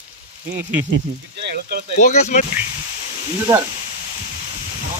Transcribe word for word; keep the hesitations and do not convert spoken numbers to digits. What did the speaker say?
Focus ಮಾಡಿ.